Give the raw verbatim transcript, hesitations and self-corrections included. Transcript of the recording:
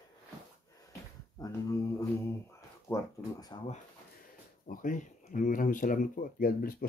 Ano ang, ang kwarto ng asawa. Okay, maraming maraming salamat po at God bless po.